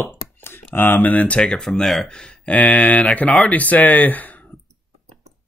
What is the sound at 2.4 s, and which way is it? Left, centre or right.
Speech, left.